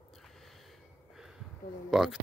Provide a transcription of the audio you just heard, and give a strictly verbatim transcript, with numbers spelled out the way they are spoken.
Bak.